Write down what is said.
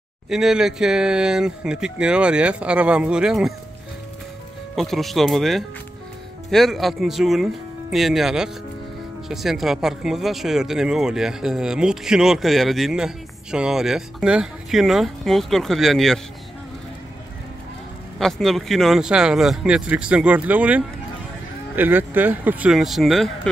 Ine leken, indi piknige barýas. Arabamyzy görýäňmi? Oturyşlarymyzy. Her 6-njy gün diýen ýalak. Şu Sentral parkymyz bar, şu ýerde neme bolýar? Mugt kino görkezýärler diýin-de. Şoňa barýas. Ine kino mugt görkezýän ýer. Aslynda bu kinony çagalar Netflixden gördüler welin, elbetde köpçüligiň içinde.